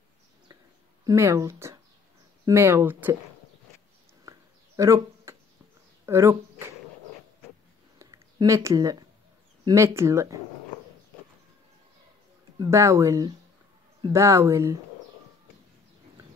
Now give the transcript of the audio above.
Melt, melt. Rock, rock. Metal, metal. Bowl, bowl.